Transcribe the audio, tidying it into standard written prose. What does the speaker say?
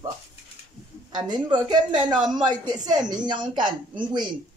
Ami mbo ke mmenọ mmọ ite se ami nnyụñ ñkan ñwin.